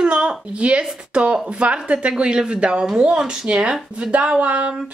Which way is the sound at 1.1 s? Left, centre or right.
Centre.